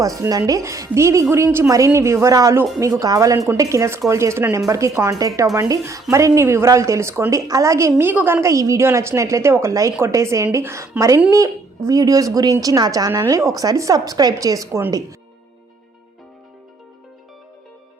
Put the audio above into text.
వస్తుందండి. దీని గురించి మరిన్ని వివరాలు మీకు కావాలనుకుంటే కింద స్క్రోల్ చేస్తున్న నెంబర్కి కాంటాక్ట్ అవ్వండి, మరిన్ని వివరాలు తెలుసుకోండి. అలాగే మీకు కనుక ఈ వీడియో నచ్చినట్లయితే ఒక లైక్ కొట్టేసేయండి. మరిన్ని వీడియోస్ గురించి నా ఛానల్ని ఒకసారి సబ్స్క్రైబ్ చేసుకోండి.